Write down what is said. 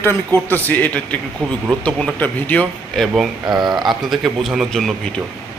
আমি করতেছি এটা একটি খুবই গুরুত্বপূর্ণ একটা ভিডিও এবং আপনাদেরকে বোঝানোর জন্য ভিডিও।